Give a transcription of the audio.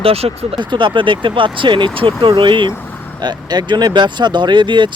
দর্শক শ্রোতা, আপনি দেখতে পাচ্ছেন এই ছোট্ট রহিম একজনের ব্যবসা ধরিয়ে দিয়েছে।